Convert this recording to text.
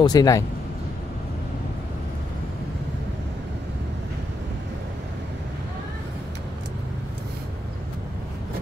Oxy này.